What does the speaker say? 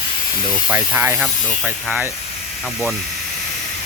ดูไฟท้ายครับ ดูไฟท้ายข้างบน